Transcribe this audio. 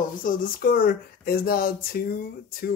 So the score is now 2-2.